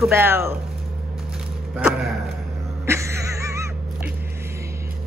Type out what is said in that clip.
Bell. Para.